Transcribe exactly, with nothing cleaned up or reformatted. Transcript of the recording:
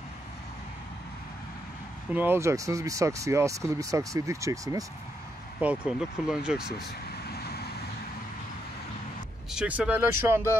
Bunu alacaksınız, bir saksıya, askılı bir saksıya dikeceksiniz. Balkonda kullanacaksınız. Çiçek severler, şu anda